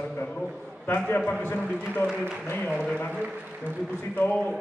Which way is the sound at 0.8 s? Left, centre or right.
Left.